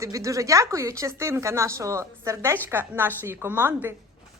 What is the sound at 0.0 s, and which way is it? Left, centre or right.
A woman's voice, centre.